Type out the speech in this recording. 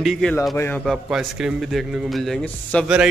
के अलावा यहाँ पे आपको आइसक्रीम भी देखने को मिल जाएंगे, सब वैरायटी।